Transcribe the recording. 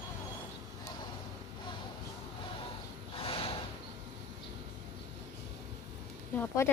เราก็จะ